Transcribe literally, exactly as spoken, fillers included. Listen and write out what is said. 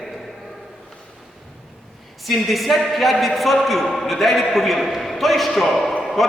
сімдесят п'ять відсотків людей відповіли, той, що